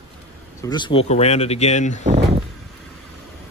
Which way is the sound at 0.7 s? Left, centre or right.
Centre.